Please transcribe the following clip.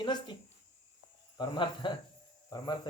नसती. परमार्थ परमार्थ.